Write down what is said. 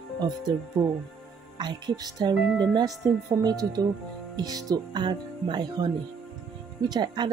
of the bowl. I keep stirring. The next thing for me to do is to add my honey, which I added.